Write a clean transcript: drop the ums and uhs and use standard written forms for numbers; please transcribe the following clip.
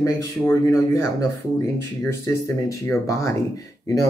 Make sure, you know, you have enough food into your system, into your body. You know.